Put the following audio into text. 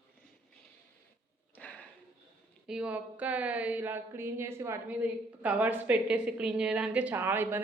ఈ ఒక్క ఇలా క్లీన్ చేసి వాటి మీద కవర్స్ పెట్టేసి క్లీన్ చేయడానికి చాలా ఇబ్బంది.